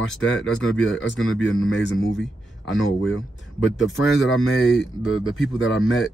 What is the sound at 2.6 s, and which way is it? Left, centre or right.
Speech, left.